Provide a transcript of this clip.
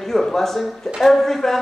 You a blessing to every family.